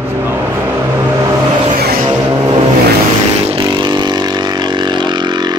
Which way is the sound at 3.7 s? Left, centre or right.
Right.